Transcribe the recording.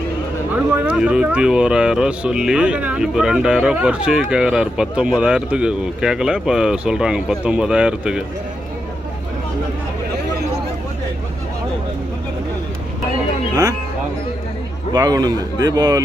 21,000 ரூபா சொல்லி இப்போ 2,000 ரூபா குறைச்சி கேட்குறாரு. 19,000த்துக்கு கேட்கல, இப்போ சொல்கிறாங்க 19,000த்துக்கு. ஆ, வாகனம் தீபாவளி.